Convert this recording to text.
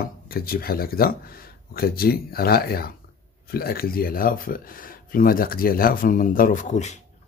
كتجي بحال هكذا وكتجي رائعة في الأكل ديالها وفي المذاق ديالها وفي المنظر وفي كلشي.